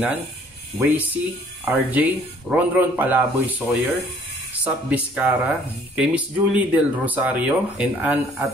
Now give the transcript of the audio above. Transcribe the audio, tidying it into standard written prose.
Wacy, RJ, Ronron Palaboy Sawyer, Sap Vizcara, kay Miss Julie Del Rosario, and Ann.